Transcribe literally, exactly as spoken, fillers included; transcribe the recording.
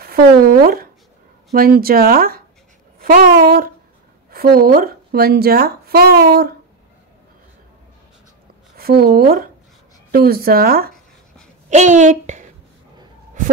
Four one जा four, four one जा four, four to जा eight.